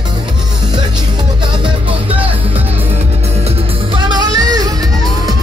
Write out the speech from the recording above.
Δεν κοιμόταμε ποτέ. Πάμε όλοι!